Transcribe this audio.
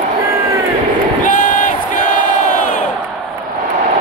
Let's go!